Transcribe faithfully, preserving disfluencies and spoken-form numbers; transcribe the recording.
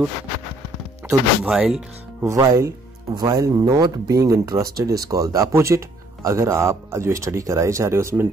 तो while while while not being interested is called the opposite. अगर आप जो स्टडी कराई जा रही है उसमें।